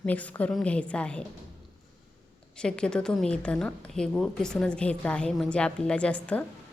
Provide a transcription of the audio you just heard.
Mix करून घ्यायचा आहे. शक्यतो तुम्ही इथं ना हे गूळ किसूनच घ्यायचं आहे, म्हणजे आपल्याला जास्त.